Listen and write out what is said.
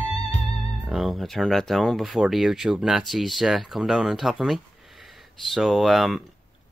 Oh, I turned that down before the YouTube Nazis come down on top of me. So,